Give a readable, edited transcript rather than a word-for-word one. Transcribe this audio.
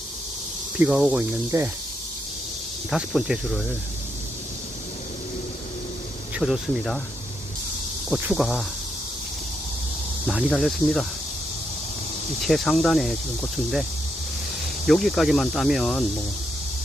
비가 오고 있는데 다섯 번째 줄을 쳐줬습니다. 고추가 많이 달렸습니다. 이 최상단에 지금 고추인데 여기까지만 따면 뭐.